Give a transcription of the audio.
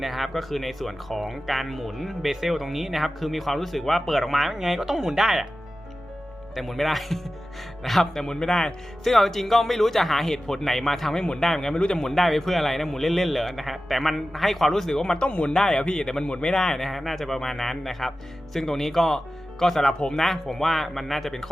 นะครับก็คือในส่วนของการหมุน bezel ตรงนี้นะครับ คือมีความรู้สึกว่าเปิดออกมาไงก็ต้องหมุนได้อะ แต่หมุนไม่ได้ นะครับ แต่หมุนไม่ได้ ซึ่งเอาจริงก็ไม่รู้จะหาเหตุผลไหนมาทำให้หมุนได้เหมือนกันไม่รู้จะหมุนได้ไปเพื่ออะไรนะหมุนเล่นๆเหรอนะฮะแต่มันให้ความรู้สึกว่ามันต้องหมุนได้อะพี่แต่มันหมุนไม่ได้นะฮะน่าจะประมาณนั้นนะครับ ซึ่งตรงนี้ก็สำหรับผมนะ ผมว่ามันน่าจะเป็นข้อ